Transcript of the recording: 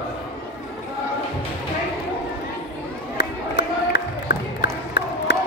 Thank you. Thank you. Especially thanks to all.